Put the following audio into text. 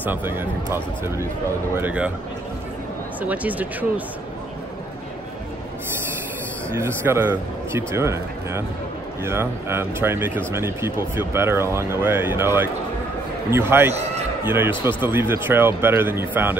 Something. I think positivity is probably the way to go. So what is the truth? You just gotta keep doing it, man. You know, and try and make as many people feel better along the way. You know, like when you hike, you know, you're supposed to leave the trail better than you found it.